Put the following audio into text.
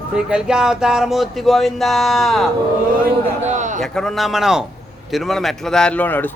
శ్రీ కల్కి అవతారమూర్తి గోవిందా. ఎక్కడున్నా మనం? తిరుమల మెట్ల దారిలో నడుస్తూ.